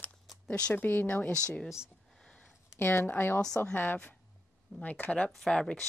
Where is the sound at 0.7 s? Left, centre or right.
Left.